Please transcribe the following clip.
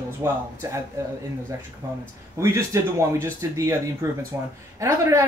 as well to add in those extra components. But we just did the one. We just did the improvements one, and I thought it added.